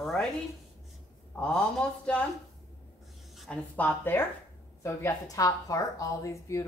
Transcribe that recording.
Alrighty, almost done. And a spot there. So we've got the top part, all these beautiful.